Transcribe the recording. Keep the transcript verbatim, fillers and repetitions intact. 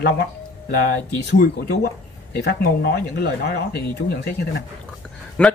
Long á là chị xui của chú á, thì phát ngôn nói những cái lời nói đó thì chú nhận xét như thế nào? Nói.